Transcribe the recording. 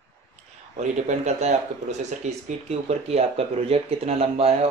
और ये डिपेंड करता है आपके प्रोसेसर की स्पीड के ऊपर कि आपका प्रोजेक्ट कितना लंबा है।